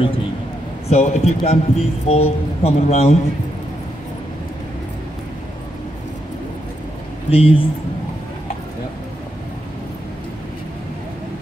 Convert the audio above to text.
So if you can please all come around. Please. Yep.